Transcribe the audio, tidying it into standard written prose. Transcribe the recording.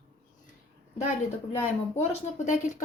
Далі додаємо борошно по декілька.